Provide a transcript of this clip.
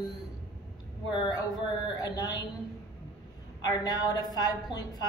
Were over a 9, are now at a 5.5.